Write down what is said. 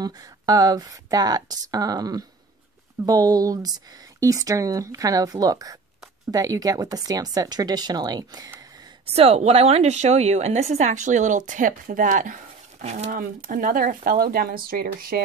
Of that bold Eastern kind of look that you get with the stamp set traditionally. So what I wanted to show you, and this is actually a little tip that another fellow demonstrator shared.